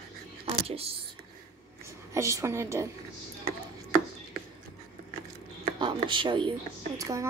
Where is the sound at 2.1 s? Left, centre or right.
Centre.